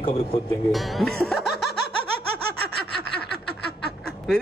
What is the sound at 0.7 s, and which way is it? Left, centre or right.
Speech, centre.